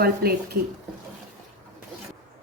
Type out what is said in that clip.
ప్లేట్కి.